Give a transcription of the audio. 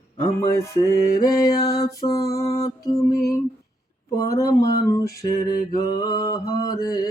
আমায় ছেড়ে আছো তুমি পর মানুষের ঘরে।